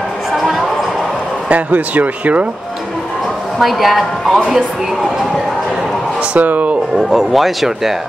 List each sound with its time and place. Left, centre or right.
0.4 s a sound: centre
1.5 s speech: right
3.5 s a woman's voice: centre
6.3 s speech: right
7.0 s a woman's voice: centre